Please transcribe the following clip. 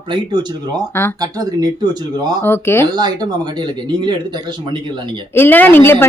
Flight வச்சிருக்கிறோம். கட்டுறதுக்கு net வச்சிருக்கிறோம். எல்லா ஐட்டம் நம்ம கட்டி இருக்கு. நீங்களே எடுத்து டெக்கரேஷன் பண்ணிக்கலாம் நீங்க. இல்லைன்னா நீங்களே.